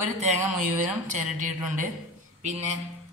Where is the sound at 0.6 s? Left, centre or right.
Right.